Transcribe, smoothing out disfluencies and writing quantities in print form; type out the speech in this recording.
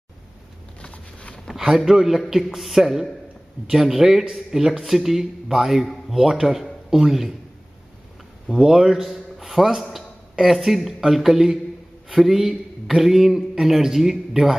Hydroelectric cell generates electricity by water only. World's first acid alkali free green energy device.